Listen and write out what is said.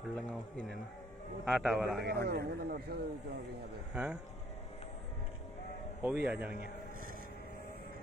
بلڈنگاں اوہی نیں نا۔ آہ ٹاور آ گیا۔ ہاں، اوہ وی آ جان گیاں۔